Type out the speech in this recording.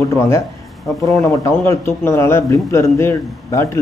போட்டுருவாங்க. அப்புறம் நம்ம டவுன் ஹால் தூக்குனதுனால பிளிம்ப்லேருந்து பேட்டில்.